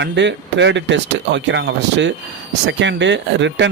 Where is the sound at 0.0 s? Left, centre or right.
Right.